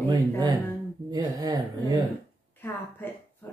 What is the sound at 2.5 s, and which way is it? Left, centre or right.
Speech, centre.